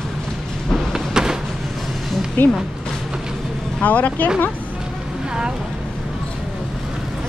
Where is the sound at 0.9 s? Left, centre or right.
Centre.